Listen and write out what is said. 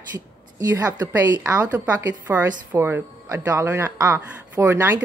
You have to pay out of pocket first for $1 for 90.